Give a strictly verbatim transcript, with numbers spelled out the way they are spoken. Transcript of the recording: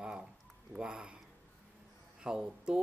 哇，好多。